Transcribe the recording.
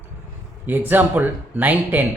Example 910.